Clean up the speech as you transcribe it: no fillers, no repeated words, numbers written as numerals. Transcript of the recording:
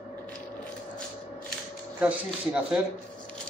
Casi sin hacer.